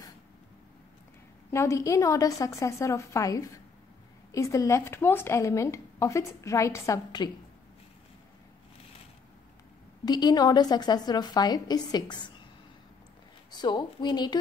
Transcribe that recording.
Now the in-order successor of 5 is the leftmost element of its right subtree. The in-order successor of 5 is 6. So we need to